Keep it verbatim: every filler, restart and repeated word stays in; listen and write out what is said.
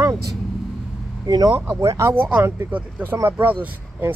Aunt, you know, where our aunt, because those are my brothers and.